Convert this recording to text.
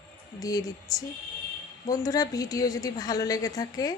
দিয়ে দিচ্ছি। বন্ধুরা, ভিডিও যদি ভালো লেগে থাকে।